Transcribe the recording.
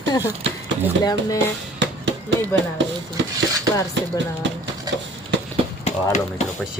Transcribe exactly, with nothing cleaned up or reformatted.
એટલે અમને નહીં બનાવે, હજુ વાર છે બનાવવાનું. હાલો મિત્રો, પછી.